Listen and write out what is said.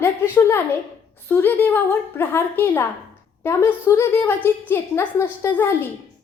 त्रिशूलाने सूर्यदेवावर प्रहार केला. त्यामुळे सूर्यदेवाची चेतनाच नष्ट झाली.